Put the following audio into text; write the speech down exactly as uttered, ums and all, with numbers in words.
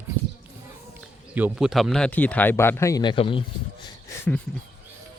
โยมผู้ทำหน้าที่ถ่ายบาตรให้นะครับนี่